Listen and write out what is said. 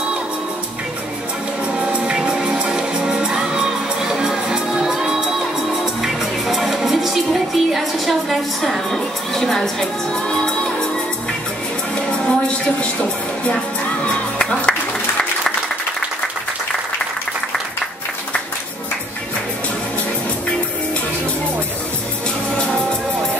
Dit is die broek die uit zichzelf blijft staan, hè? Als je hem uittrekt. Mooie stugge stof. Ja. Prachtig.